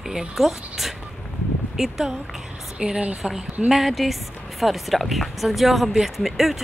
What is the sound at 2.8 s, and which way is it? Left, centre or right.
Speech, right.